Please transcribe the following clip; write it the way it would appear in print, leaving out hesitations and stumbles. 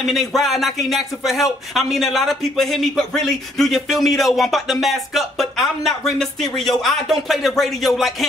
And they riding, I can't ask for help. I mean, a lot of people hear me, but really, do you feel me though? I'm about to mask up, but I'm not Rey Mysterio. I don't play the radio like